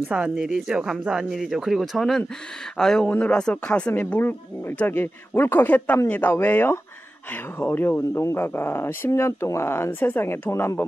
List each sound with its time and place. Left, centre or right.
0.1 s speech: centre; by 10.8 s left